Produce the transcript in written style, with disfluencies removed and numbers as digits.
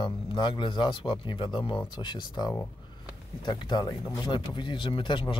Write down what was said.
Nagle zasłabł, nie wiadomo co się stało i tak dalej. No można powiedzieć, że my też możemy.